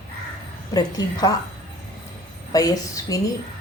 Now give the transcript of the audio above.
Pratibha, Payaswini.